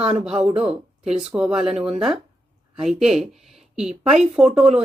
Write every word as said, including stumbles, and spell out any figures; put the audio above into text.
మహానుభావుడో తెలుసుకోవాలని ఉందా? అయితే ఈ పై ఫోటోలో.